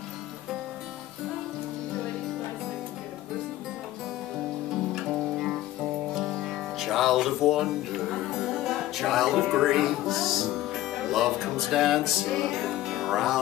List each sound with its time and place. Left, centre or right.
4.9 s guitar: centre
6.4 s speech: centre
12.3 s music: centre